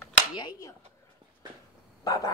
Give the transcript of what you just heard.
Yeah. Bye-bye.